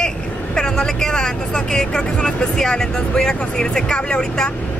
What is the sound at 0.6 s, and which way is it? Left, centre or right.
Speech, centre.